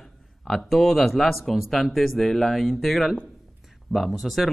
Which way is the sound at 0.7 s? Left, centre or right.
Centre.